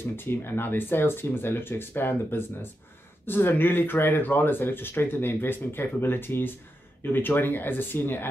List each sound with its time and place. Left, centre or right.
0.0 s speech: left